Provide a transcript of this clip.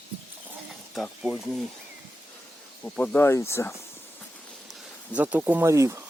Так, по одній попадаються. Зато комарів.